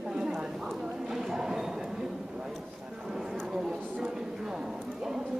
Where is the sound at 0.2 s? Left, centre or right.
Right.